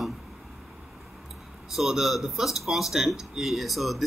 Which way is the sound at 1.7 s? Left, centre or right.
Centre.